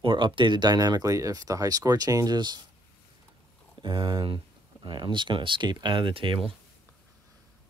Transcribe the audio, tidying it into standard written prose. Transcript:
Or updated dynamically if the high score changes. And all right, I'm just going to escape out of the table.